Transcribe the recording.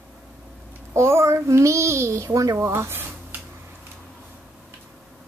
Or me, Wonderwolf.